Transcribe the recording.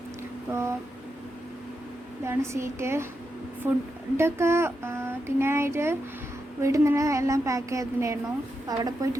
അപ്പോൾ ഇതാണ് സീറ്റ്. ഫുഡൊക്കെ തിന്നാനായിട്ട് വീട്ടിൽ നിന്ന് തന്നെ എല്ലാം പാക്ക് ചെയ്തിട്ടുണ്ടായിരുന്നു. അപ്പോൾ അവിടെ പോയിട്ട്.